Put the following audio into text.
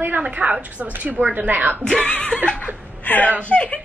Laid on the couch because I was too bored to nap. So.